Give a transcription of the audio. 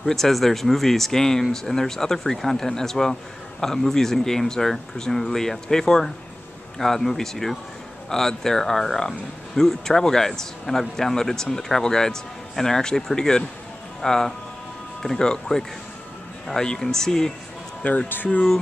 It says there's movies, games, and there's other free content as well. Movies and games are presumably you have to pay for. The movies you do. There are travel guides, and I've downloaded some of the travel guides, and they're actually pretty good. Gonna go quick. You can see there are two.